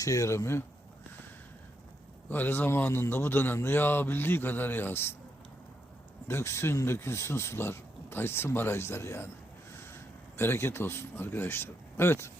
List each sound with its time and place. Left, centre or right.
0.0 s speech: left
2.3 s a man's voice: left
6.2 s speech: left
10.3 s speech: left